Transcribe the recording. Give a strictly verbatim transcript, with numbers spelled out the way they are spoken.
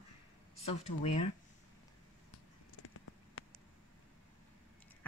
software.